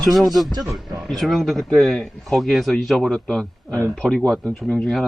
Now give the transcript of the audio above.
조명도 진짜 넓다. 이 조명도 그때 거기에서 잊어버렸던, 아니, 버리고 왔던 조명 중에 하나.